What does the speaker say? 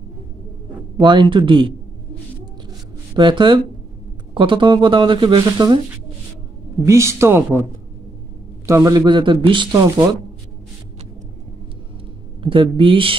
1 into D। তো অতএব কততম পদ আমাদেরকে বের করতে হবে? 20তম পদ। তো আমরা লিখবো যাতে 20তম পদ, 20।